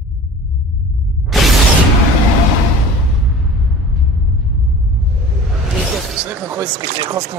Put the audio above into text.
Человек находится в Котельниковском.